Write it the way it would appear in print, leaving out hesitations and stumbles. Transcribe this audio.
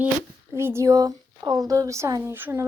Bir video oldu. Bir saniye şunu.